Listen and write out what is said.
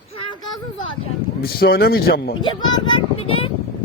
Ha, gazoz alacak. Bir şey oynamayacağım mı? Bir de bardak bir de.